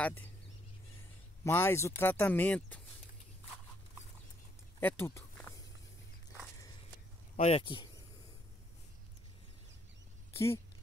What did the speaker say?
Mas o tratamento é tudo. Olha aqui. Que